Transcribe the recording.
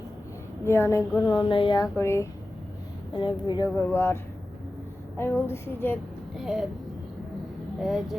দিয়ে অনেকগুলো ইয়া করি, অনেক ভিডিও করবো। আর আমি বলতেছি যে।